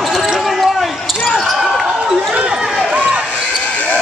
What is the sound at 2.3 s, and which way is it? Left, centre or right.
Run, centre.